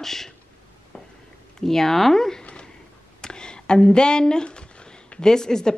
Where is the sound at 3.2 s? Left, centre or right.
Centre.